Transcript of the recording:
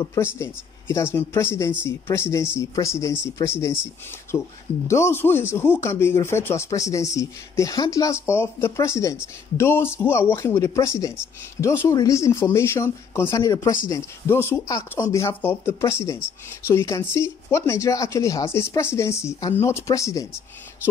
President. It has been presidency, presidency, presidency, presidency. So those who can be referred to as presidency, the handlers of the president, those who are working with the president, those who release information concerning the president, those who act on behalf of the president. So you can see what Nigeria actually has is presidency and not president. So